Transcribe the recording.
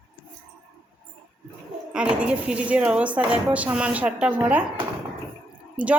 আর এদিকে ফ্রিজের অবস্থা দেখো, সামান সারটা ভরা।